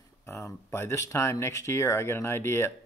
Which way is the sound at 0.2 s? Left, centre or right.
Left.